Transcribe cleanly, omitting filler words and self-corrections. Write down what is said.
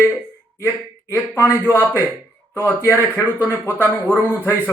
એક એક પાણી જો આપે તો અત્યારે ખેડૂતોને પોતાનું ઓરવણું થઈ શકે.